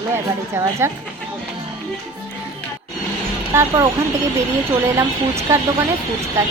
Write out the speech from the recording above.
এবারে যাওয়া যাক। তারপর ওখান থেকে বেরিয়ে চলে এলাম ফুচকার দোকানে ফুচকা।